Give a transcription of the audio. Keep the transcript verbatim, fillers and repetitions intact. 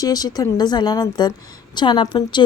अशी थंड झाल्यानंतर छान आपण.